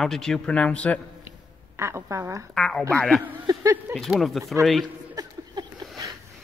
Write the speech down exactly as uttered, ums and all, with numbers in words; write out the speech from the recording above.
How did you pronounce it? Attleborough. Attleborough. It's one of the three.